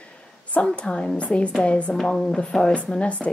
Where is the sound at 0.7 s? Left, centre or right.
Centre.